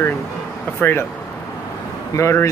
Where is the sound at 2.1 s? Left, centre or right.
Left.